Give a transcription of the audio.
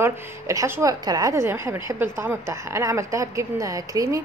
الحشوه كالعادة زي ما إحنا بنحب الطعم بتاعها. أنا عملتها بجبنه كريمي.